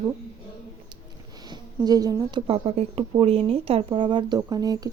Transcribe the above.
যে জন্য তো পাপাকে একটু পড়িয়ে নিই, তারপর আবার দোকানে।